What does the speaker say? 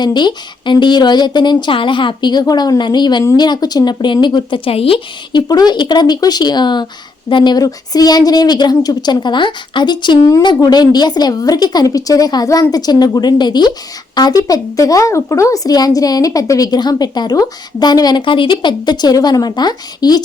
అండి. అండ్ ఈ రోజైతే నేను చాలా హ్యాపీగా కూడా ఉన్నాను. ఇవన్నీ నాకు చిన్నప్పుడు అన్నీ గుర్తొచ్చాయి. ఇప్పుడు ఇక్కడ మీకు దాన్ని ఎవరు శ్రీ ఆంజనేయ విగ్రహం చూపించాను కదా, అది చిన్న గుడి అండి. అసలు ఎవరికి కనిపించేదే కాదు, అంత చిన్న గుడి అండి అది. అది పెద్దగా ఇప్పుడు శ్రీ ఆంజనేయ అని పెద్ద విగ్రహం పెట్టారు. దాని వెనకాల ఇది పెద్ద చెరువు అనమాట. ఈ